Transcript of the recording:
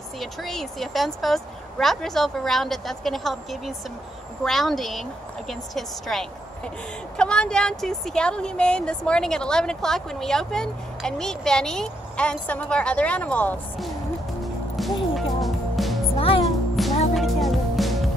See a tree, you see a fence post, wrap yourself around it. That's going to help give you some grounding against his strength. Come on down to Seattle Humane this morning at 11 o'clock when we open and meet Benny and some of our other animals. There you go. Smile, smile for the camera.